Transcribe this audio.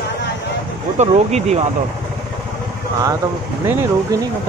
वो तो रोकी थी वहाँ तो। हाँ तो नहीं रोकी नहीं।